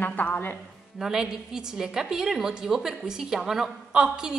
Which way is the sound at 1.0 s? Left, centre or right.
Centre.